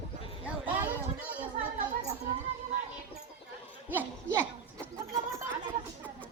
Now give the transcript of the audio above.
एवढं एवढं एवढं काय का होईना. ये ये. कुठला मोठा?